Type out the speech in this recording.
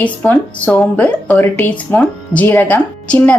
Teaspoon சோம்பு, 1 teaspoon ஜீரகம், சின்ன.